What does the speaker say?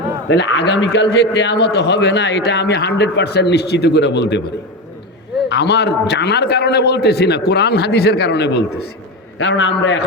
তাহলে আগামীকাল যে কেয়ামত হবে না, এটা আমি 100% নিশ্চিত করে বলতে পারি। আমার জানার কারণে বলতেছি না, কোরআন হাদিসের কারণে বলতেছি। কারণ আমরা এখন